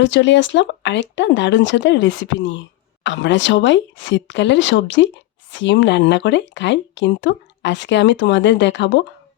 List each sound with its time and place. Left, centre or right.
0.0 s speech: left